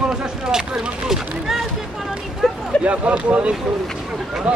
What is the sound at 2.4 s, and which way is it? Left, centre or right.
Speech, centre.